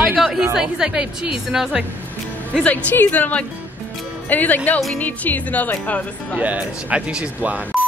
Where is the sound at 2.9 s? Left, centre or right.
Left.